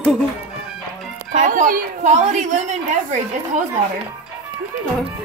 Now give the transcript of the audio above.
High quality lemon beverage. It's hose water.